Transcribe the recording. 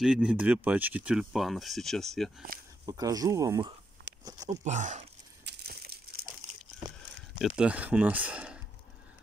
Последние две пачки тюльпанов. Сейчас я покажу вам их. Опа. Это у нас.